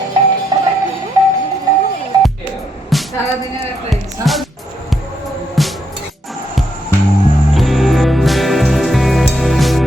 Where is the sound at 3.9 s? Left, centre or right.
Centre.